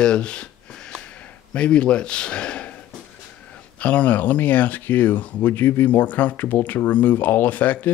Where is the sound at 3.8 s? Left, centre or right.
Left.